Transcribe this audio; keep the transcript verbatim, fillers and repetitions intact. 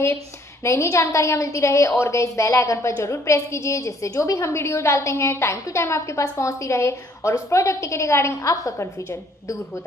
नई नई जानकारियां मिलती रहे। और guys bell icon पर जरूर प्रेस कीजिए, जिससे जो भी हम वीडियो डालते हैं time to time आपके पास पहुंचती रहे और उस प्रोजेक्ट के रिगार्डिंग आपका कंफ्यूजन दूर होता।